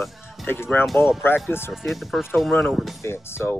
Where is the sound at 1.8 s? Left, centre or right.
Centre.